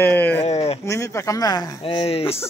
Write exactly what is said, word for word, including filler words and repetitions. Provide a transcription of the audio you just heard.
Eh. Ni mi pa kam ma. Eh.